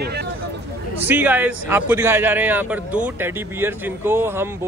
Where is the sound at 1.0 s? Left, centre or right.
Centre.